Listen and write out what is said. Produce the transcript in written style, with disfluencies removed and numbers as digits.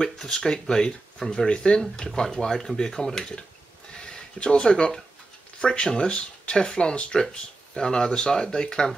Width of skate blade from very thin to quite wide can be accommodated. It's also got frictionless Teflon strips down either side. They clamp